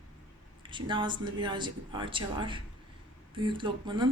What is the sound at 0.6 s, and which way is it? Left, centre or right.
Speech, centre.